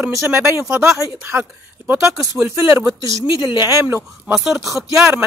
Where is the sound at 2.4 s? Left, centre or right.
Right.